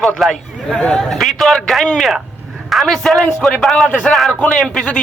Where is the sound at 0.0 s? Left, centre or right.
Centre.